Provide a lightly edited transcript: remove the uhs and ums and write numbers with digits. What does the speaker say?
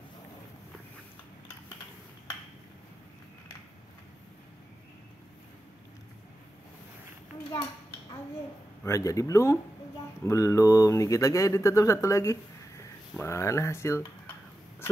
Udah, lagi. Udah jadi belum? Udah. Belum, dikit lagi, ayo ditutup satu lagi. Mana hasil?